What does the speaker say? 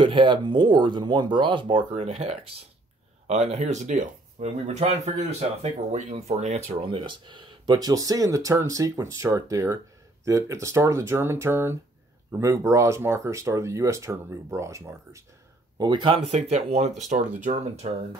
Could have more than one barrage marker in a hex. All right, now here's the deal. When we were trying to figure this out, I think we're waiting for an answer on this. But you'll see in the turn sequence chart there that at the start of the German turn, remove barrage markers, start of the U.S. turn, remove barrage markers. Well, we kind of think that one at the start of the German turn.